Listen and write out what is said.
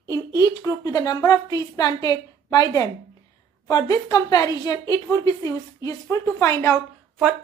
in each group to the number of trees planted by them. For this comparison, it would be useful to find out for